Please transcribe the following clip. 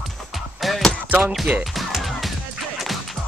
Hey. Dunk it.